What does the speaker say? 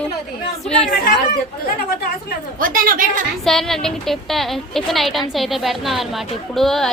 Sweets. సరేనండి, ఇంక tiffin items అయితే పెడుతున్నాం అనమాట ఇప్పుడు.